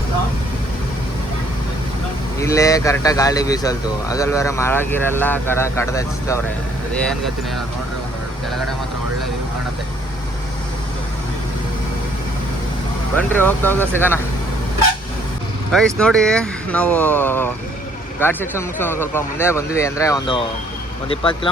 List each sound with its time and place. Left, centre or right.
2.4 s speech: centre
13.1 s speech: centre
15.7 s speech: centre